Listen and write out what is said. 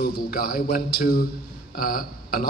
Oval guy went to another.